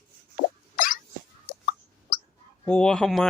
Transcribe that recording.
โอ้มา